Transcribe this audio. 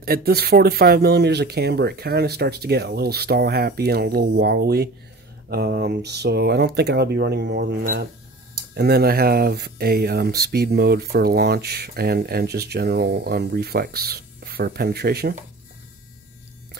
At this 4 to 5 millimeters of camber, it kind of starts to get a little stall happy and a little wallowy. So I don't think I'll be running more than that. And then I have a speed mode for launch and just general reflex for penetration.